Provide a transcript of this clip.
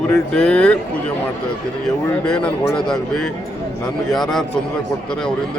Every day ಪೂಜೆ ಮಾಡ್ತಾ ಇರ್ತೀನಿ. ಎವ್ರಿ ಡೇ ನನಗೆ ಒಳ್ಳೇದಾಗಲಿ, ನನಗೆ ಯಾರ್ಯಾರು ತೊಂದರೆ ಕೊಡ್ತಾರೆ ಅವರಿಂದ.